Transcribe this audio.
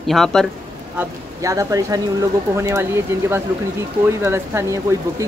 यहाँ पर अब ज़्यादा परेशानी उन लोगों को होने वाली है जिनके पास रुकने की कोई व्यवस्था नहीं है, कोई बुकिंग।